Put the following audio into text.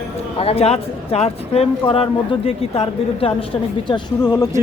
Charge frame করার মধ্য দিয়ে কি তার বিরুদ্ধে আনুষ্ঠানিক বিচার শুরু হলো কি?